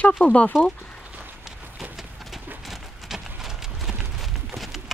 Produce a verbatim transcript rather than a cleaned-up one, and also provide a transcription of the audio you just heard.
Shuffle Buffle.